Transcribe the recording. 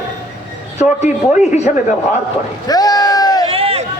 চটি বই হিসেবে ব্যবহার করে।